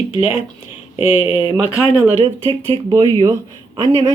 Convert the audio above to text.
İple makarnaları tek tek boyuyor. Annem.